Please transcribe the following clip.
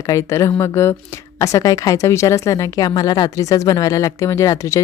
सकाळी. तर मग असं काही खायचा विचार असला ना की आम्हाला रात्रीचाच बनवायला लागते, म्हणजे रात्रीच्या.